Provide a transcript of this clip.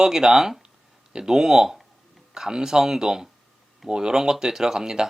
우럭이랑 농어, 감성돔 뭐 이런 것들이 들어갑니다.